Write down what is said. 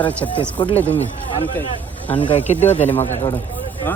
36. कुठले तुम्ही? आणि काय किती दिवस झाले मकाकडून?